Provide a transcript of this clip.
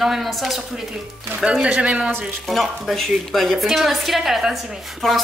Énormément ça, surtout l'été. Donc toi, Bah oui. t'as jamais mangé, je crois. Non, bah je suis. Bah, il y a plein de choses. 漬物好きだから楽しみ。 Pour l'instant.